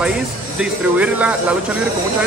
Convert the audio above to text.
País, distribuir la lucha libre con mucha